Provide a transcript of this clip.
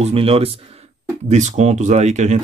Os melhores descontos aí que a gente